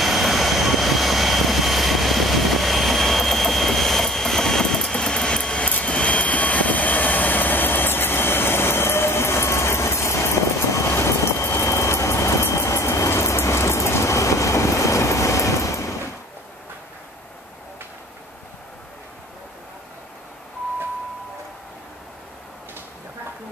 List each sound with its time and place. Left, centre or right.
0.0 s vehicle: centre; by 15.9 s left